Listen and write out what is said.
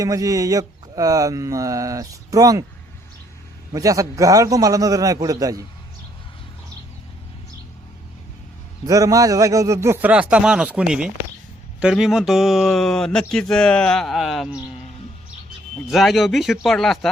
म्हणजे एक स्ट्रॉंग, म्हणजे असा गहाळ तुम्हाला नजर नाही पडत दाजी. जर माझ्या जागेवर जर दुसरा असता माणूस कोणी बी, तर मी म्हणतो नक्कीच जागेवर बेशुद्ध पडला असता.